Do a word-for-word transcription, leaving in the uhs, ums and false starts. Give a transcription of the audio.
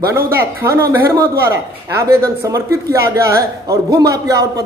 बनौदा थाना मेहरमा द्वारा आवेदन समर्पित किया गया है और भूमाफिया और।